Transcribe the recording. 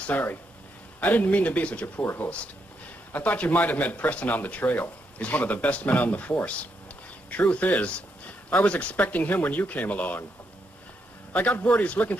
Sorry. I didn't mean to be such a poor host. I thought you might have met Preston on the trail. He's one of the best men on the force. Truth is, I was expecting him when you came along. I got word he's looking